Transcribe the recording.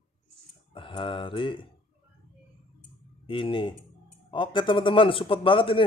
hari ini. Oke teman-teman, support banget ini.